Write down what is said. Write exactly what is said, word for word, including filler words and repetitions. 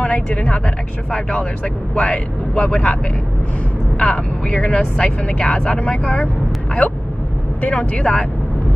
And I didn't have that extra five dollars, like what, what would happen? Um, you're gonna siphon the gas out of my car? I hope they don't do that.